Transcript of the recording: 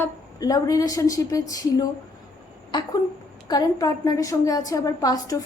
লাভ রিলেশনশিপে ছিল, এখন কারেন্ট পার্টনারের সঙ্গে আছে, আবার পাস্টও।